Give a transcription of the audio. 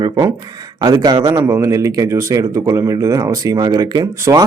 ஆரம்பிப்போம். அதுக்காக தான் நம்ம வந்து நெல்லிக்காய் ஜூஸை எடுத்துக்கொள்ள வேண்டியது அவசியமாக இருக்குது.